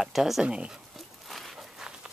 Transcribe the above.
Doesn't he?